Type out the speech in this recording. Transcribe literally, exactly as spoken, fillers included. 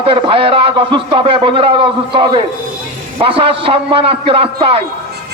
আমাদের ভাইয়েরা আজ অসুস্থ হবে, বোনেরা আজ অসুস্থ হবে। ভাষার সম্মান আজকে রাস্তায়।